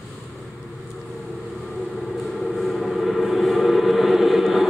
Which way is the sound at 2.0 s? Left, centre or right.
Centre.